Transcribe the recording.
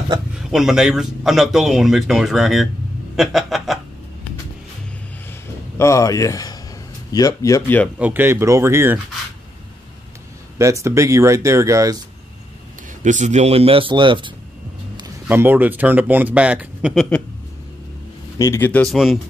One of my neighbors. I'm not the only one who makes noise around here. Oh, yeah. Yep. Okay, but over here, that's the biggie right there, guys. This is the only mess left. My motor that's turned up on its back. Need to get this one.